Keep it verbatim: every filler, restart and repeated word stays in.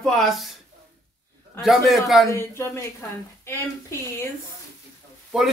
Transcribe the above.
Pass And Jamaican Jamaican M Ps.